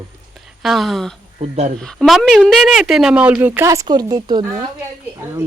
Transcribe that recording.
ಹಾ. ಪುದ್ದಾರ್ದು. ಮಮ್ಮಿ, ಉಂದೇನೆ ಐತೆ ನಮ್ಮ ಅವ್ಳು ಕಾಸು ಕೊರ್ದಿತ್ತು ಒಂದು.